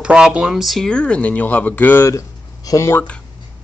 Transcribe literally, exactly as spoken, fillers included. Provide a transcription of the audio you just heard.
Problems here, and then you'll have a good homework.